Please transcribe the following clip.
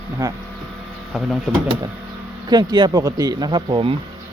นะฮะ พาพี่น้องชมเครื่องกัน เครื่องเกียร์ปกตินะครับผม